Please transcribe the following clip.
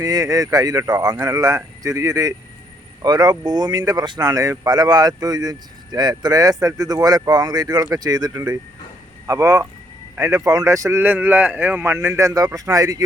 കഴിയില്ല കേട്ടോ. അങ്ങനെയുള്ള ചെറിയൊരു ഓരോ ഭൂമിന്റെ പ്രശ്നമാണ്. പല ഭാഗത്തും ഇത് എത്രയോ സ്ഥലത്ത് ഇതുപോലെ കോൺക്രീറ്റുകളൊക്കെ ചെയ്തിട്ടുണ്ട്. അപ്പോൾ അതിന്റെ ഫൗണ്ടേഷനിലുള്ള മണ്ണിന്റെ എന്തോ പ്രശ്നമായിരിക്കും.